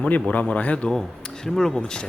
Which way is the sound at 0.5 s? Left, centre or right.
Left.